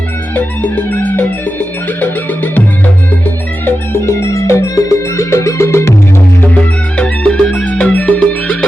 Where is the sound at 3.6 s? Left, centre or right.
Left.